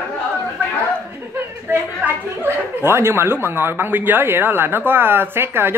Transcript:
Ủa nhưng mà lúc mà ngồi băng biên giới vậy đó là nó có xét.